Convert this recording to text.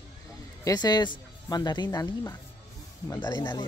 Ese es mandarina lima. Mandarina lima.